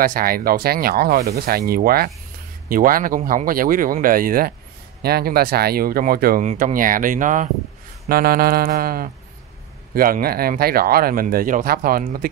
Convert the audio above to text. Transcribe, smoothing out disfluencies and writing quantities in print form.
Ta xài độ sáng nhỏ thôi, đừng có xài nhiều quá, nhiều quá nó cũng không có giải quyết được vấn đề gì đó nha. Chúng ta xài vô trong môi trường trong nhà đi, nó gần á, em thấy rõ rồi mình để chế độ thấp thôi, nó tiết.